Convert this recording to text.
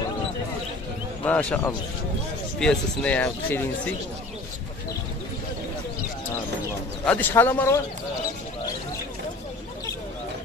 ما شاء الله. بياسه صنيعه خيلينسي. هذه شحال مروان؟